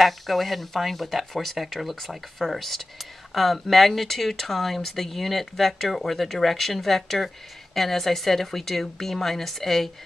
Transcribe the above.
Go ahead and find what that force vector looks like first. Magnitude times the unit vector or the direction vector, and as I said, if we do B minus A,